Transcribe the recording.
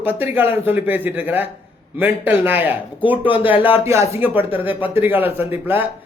பத்திரிகையாளர் சொல்லி பேசிட்டு இருக்கிற மென்டல் நாய கூட்டு வந்து எல்லாத்தையும் அசிங்கப்படுத்துறது பத்திரிகையாளர் சந்திப்புல.